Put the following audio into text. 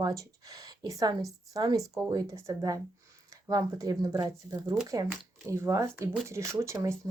Бачать. І самі, самі сковуєте себе. Вам потрібно брати себе в руки і бути рішучими і.